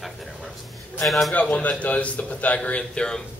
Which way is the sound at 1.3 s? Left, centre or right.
Left.